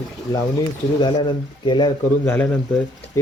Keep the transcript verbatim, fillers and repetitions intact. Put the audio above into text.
लावणी सुरू झाल्यानंतर केल्या करून झाल्यानंतर.